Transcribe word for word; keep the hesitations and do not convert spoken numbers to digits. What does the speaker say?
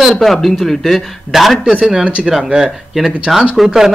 இருப்பேன் அப்படின்னு சொல்லிட்டு டேரக்டர்ஸே நினைச்சுக்கிறாங்க. எனக்கு சான்ஸ் கொடுத்தாருன்னா.